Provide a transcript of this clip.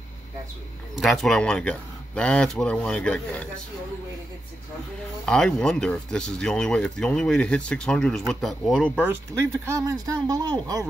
That's what I want to get. That's what I want to get, guys. That's the only way to hit 600? I wonder if this is the only way. If the only way to hit 600 is with that auto burst, leave the comments down below. All